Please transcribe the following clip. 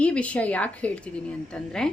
ಈ ವಿಷಯ ಯಾಕೆ ಹೇಳ್ತಿದ್ದೀನಿ ಅಂತಂದರೆ,